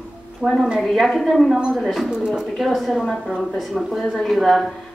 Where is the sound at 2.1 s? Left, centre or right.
Right.